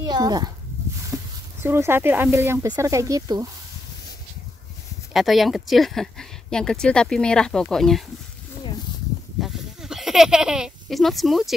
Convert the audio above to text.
Enggak. Suruh Satir ambil yang besar kayak gitu. Atau yang kecil. Yang kecil tapi merah pokoknya. Iya. It's not smooth.